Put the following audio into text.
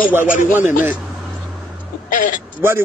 Wa rhie wan nẹ mẹ. Wa rhie.